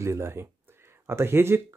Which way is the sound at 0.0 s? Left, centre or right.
Right.